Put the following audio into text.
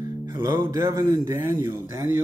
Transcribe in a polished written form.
Hello, Devin and Daniel. Daniel.